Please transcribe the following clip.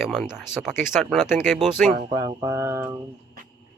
Umandar. So paki-start muna natin kay Bossing. Kwang, kwang, kwang.